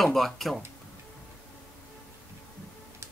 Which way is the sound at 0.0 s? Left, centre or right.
Centre.